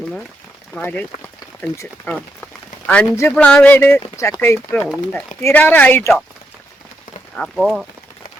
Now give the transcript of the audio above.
3, 4, 5. 5 പ്ലാവേല് ചക്ക ഇപ്പം ഉണ്ട്, തീരാറായിട്ടോ. അപ്പോൾ.